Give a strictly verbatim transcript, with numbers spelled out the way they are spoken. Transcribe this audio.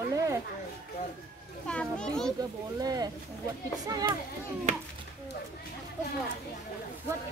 Boleh. Cabai juga boleh. Buat pizza ya. Buat.